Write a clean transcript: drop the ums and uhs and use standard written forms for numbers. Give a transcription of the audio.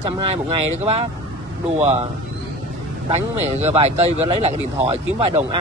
120 một ngày đấy các bác. Đùa. Đánh mẹ vài cây với lấy lại cái điện thoại kiếm vài đồng ăn.